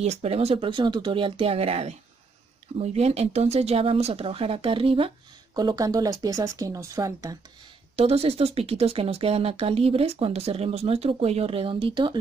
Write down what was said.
Y esperemos el próximo tutorial te agrade. Muy bien, entonces ya vamos a trabajar acá arriba colocando las piezas que nos faltan. Todos estos piquitos que nos quedan acá libres, cuando cerremos nuestro cuello redondito,